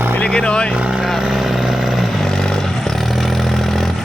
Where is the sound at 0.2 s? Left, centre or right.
Left.